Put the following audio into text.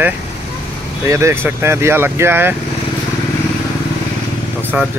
तो ये देख सकते हैं दिया लग गया है। तो सर।